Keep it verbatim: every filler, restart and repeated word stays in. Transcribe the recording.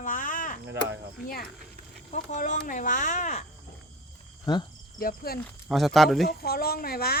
วะ ไม่ได้ครับ เนี่ยเขาขอลองหน่อยวะ ฮะ เดี๋ยวเพื่อน เอาสตาร์ทดูดิ เขาขอลองหน่อยวะ